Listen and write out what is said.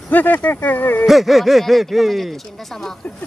Awas ya, nanti kamu jatuh cinta sama aku.